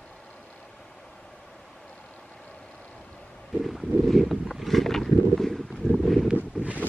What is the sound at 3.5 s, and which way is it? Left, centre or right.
Boat, centre.